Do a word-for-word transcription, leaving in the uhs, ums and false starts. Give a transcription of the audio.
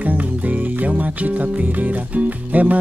Candeia, é uma Tita Pereira, é.